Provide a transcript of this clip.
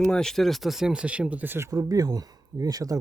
Має 470 чим-то тисяч пробігу. Він ще так.